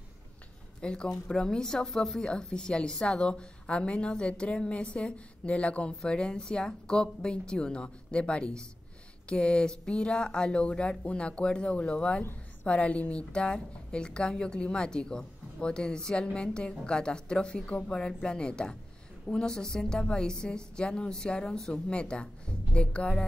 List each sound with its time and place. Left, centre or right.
0.7 s a woman's voice: centre